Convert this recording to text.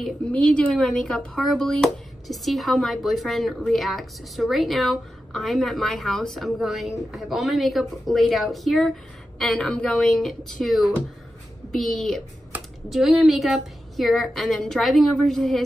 Me doing my makeup horribly to see how my boyfriend reacts. So right now I'm at my house. I have all my makeup laid out here, and I'm going to be doing my makeup here and then driving over to his.